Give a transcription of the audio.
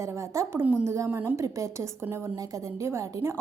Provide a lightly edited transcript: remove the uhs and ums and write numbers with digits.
తర్వాత ఇప్పుడు ముందుగా మనం ప్రిపేర్ చేసుకునేవి ఉన్నాయి కదండి, వాటిని.